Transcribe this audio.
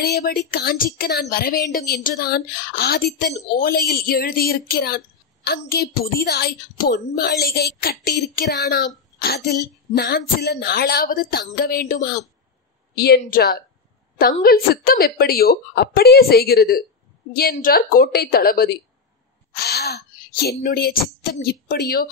பழையபடி காஞ்சிக்கு நான் வரவேண்டும் என்றுதான் ஆதித்தன் ஓலையில் எழுதியிருக்கிறான். அங்கே புதிதாய் பொன் மாளிகை கட்டியிருக்கிறானாம். அதில் நான் சில நாளாவது தங்க வேண்டுமாம் என்றார். தங்கள் சித்தம் எப்படியோ அப்படியே செய்கிறது என்றார் கோட்டை தளபதி. என்னுடைய சித்தம் எப்படியோ.